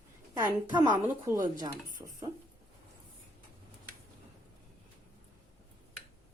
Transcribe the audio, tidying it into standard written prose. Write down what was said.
Yani tamamını kullanacağım bu sosun.